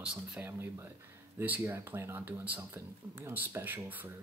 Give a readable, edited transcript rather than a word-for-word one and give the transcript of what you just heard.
Muslim family, but this year I plan on doing something, you know, special for